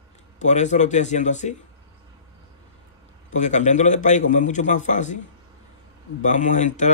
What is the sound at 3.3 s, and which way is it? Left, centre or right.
Speech, centre.